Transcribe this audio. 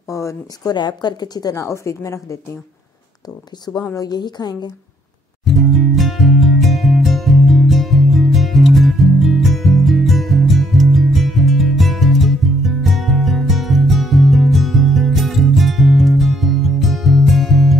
और इसको रैप करके अच्छी तरह और फ्रिज में रख देती हूँ, तो फिर सुबह हम लोग यही खाएंगे।